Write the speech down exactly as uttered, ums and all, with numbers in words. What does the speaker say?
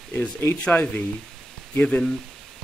Is H I V given